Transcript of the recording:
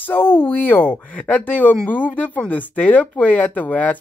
So real that they removed it from the state of play at the last